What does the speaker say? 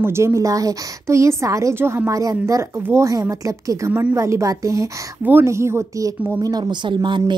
मुझे मिला है। तो ये सारे जो हमारे अंदर वो हैं, मतलब कि घमंड वाली बातें हैं, वो नहीं होती एक मोमिन और मुसलमान में।